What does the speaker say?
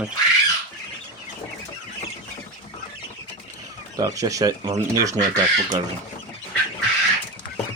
Так, сейчас я вам нижній этаж покажу.